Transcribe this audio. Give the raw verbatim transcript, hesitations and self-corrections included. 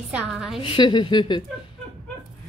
Song.